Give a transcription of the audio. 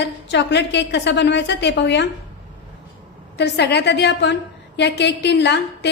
Chocolate cake कसा बनवायचा ते पाहूया. तर सगळ्यात आधी आपण या केक टिनला